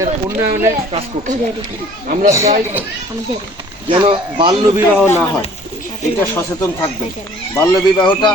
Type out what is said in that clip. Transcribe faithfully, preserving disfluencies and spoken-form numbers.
উন্নয়নে কাজ করছে। আমরা চাই যেন বাল্যবিবাহ না হয়, এটা সচেতন থাকবে। বাল্যবিবাহটা।